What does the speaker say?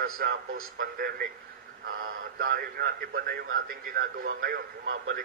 Sa post-pandemic. Dahil nga iba na yung ating ginagawa ngayon, bumabalik.